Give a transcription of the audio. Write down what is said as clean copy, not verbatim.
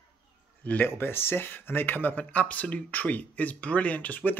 Little bit of Cif, and they come up an absolute treat. It's brilliant just with